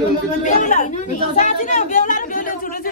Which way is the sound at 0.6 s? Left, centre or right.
Left.